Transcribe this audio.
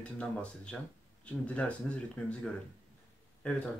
Ritimden bahsedeceğim. Şimdi dilerseniz ritmimizi görelim. Evet.